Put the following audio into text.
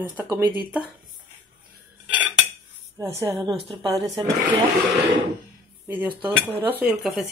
Esta comidita. Gracias a nuestro Padre Celestial, mi Dios Todopoderoso, y el cafecito.